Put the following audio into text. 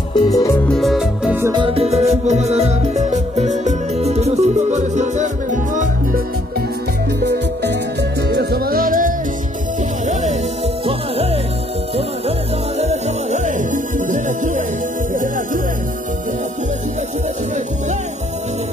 Ese amor que no supo valorar, que no supo corresponderme, mi amor. Y los tomadores, tomadores, tomadores, tomadores, tomadores, tomadores. Que se la sube, que se la sube, que se la sube, sube, sube, sube, sube.